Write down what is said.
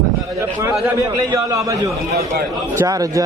4000.